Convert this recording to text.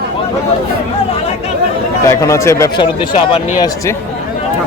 এটা এখন হচ্ছে ব্যবসার উদ্দেশ্যে আবার নিয়ে আসছে।